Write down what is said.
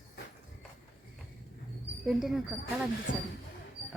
వెంటనే కొట్టాలనిపించింది.